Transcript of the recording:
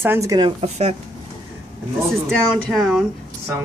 Sun's going to affect. This is downtown.